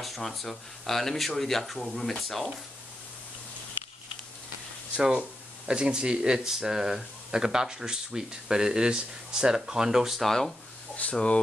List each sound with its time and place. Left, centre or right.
0.0 s speech: centre
5.7 s speech: right
10.2 s speech: centre
11.0 s speech: left